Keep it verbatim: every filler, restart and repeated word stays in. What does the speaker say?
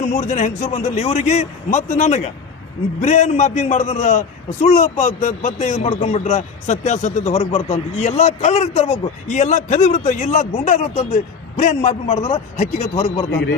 ಮೂರು ಜನ ಹೆಂಗಸರು ಬಂದ್ರಲ್ಲ ಇವರಿಗೆ ಮತ್ತು ನನಗೆ ಬ್ರೇನ್ ಮ್ಯಾಪಿಂಗ್ ಮಾಡಿದ್ರೆ ಸುಳ್ಳು ಪ- ಪತ್ತೆ ಇದು ಮಾಡ್ಕೊಂಡ್ಬಿಟ್ರೆ ಸತ್ಯಾಸತ್ಯದ ಹೊರಗೆ ಬರ್ತಂತ. ಈ ಎಲ್ಲ ಕಳ್ಳರಿಗೆ ತರಬೇಕು, ಈ ಎಲ್ಲ ಕದಿಬ್ರು, ಎಲ್ಲ ಗುಂಡಾಗಳು ತಂದು ಬ್ರೇನ್ ಮ್ಯಾಪಿಂಗ್ ಮಾಡಿದ್ರೆ ಹಕ್ಕಿಗತ್ತು ಹೊರಗೆ ಬರ್ತಂತ.